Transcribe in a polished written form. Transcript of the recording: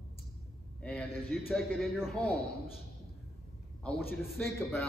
And as you take it in your homes, I want you to think about